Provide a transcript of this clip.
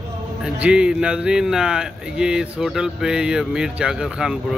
जी नाज़रीन, ये इस होटल पे ये मीर चाकर खान।